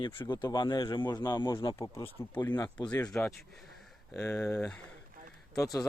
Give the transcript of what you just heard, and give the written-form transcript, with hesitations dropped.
Przygotowane, że można po prostu po linach pozjeżdżać. To, co za